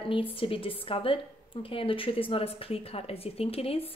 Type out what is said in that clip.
Needs to be discovered, okay? And the truth is not as clear-cut as you think it is.